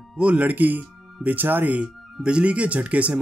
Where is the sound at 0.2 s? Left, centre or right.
Right.